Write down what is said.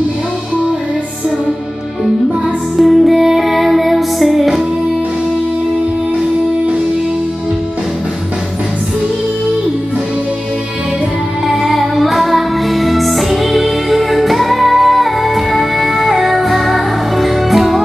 Meu coração, uma Cinderela eu serei. Cinderela, Cinderela.